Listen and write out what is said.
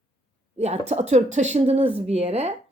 Yani atıyorum taşındınız bir yere.